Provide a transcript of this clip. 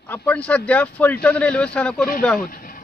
आपण सध्या फलटण रेल्वे स्थानकावर उभे आहोत.